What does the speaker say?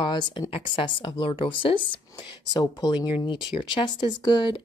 Cause an excess of lordosis. So pulling your knee to your chest is good.